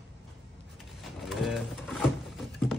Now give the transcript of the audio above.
A ver.